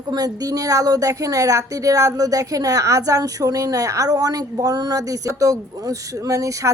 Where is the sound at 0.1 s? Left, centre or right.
Right.